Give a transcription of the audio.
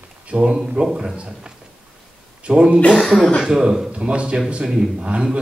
존 로크라는 사람입니다. 존 로크로부터 토마스 제퍼슨이 많은